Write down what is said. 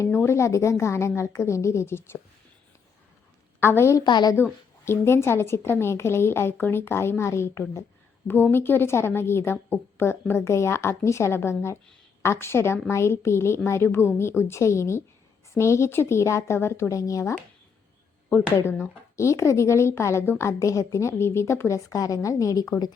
800-ലധികം ഗാനങ്ങൾക്ക് വേണ്ടി രചിച്ചു. അവയിൽ പലതും ഇന്ത്യൻ ചലച്ചിത്ര മേഖലയിൽ ഐക്കോണിക് ആയി മാറിയിട്ടുണ്ട്. ഭൂമിക്കൊരു ചരമഗീതം, ഉപ്പ്, മൃഗയ, അഗ്നിശലഭങ്ങൾ, അക്ഷരം, മയിൽപ്പീലി, മരുഭൂമി, ഉജ്ജയിനി, സ്നേഹിച്ചു തീരാത്തവർ തുടങ്ങിയവ ഉൾപ്പെടുന്നു. ഈ കൃതികളിൽ പലതും അദ്ദേഹത്തിന് വിവിധ പുരസ്കാരങ്ങൾ നേടിക്കൊടുത്തിട്ടുണ്ട്.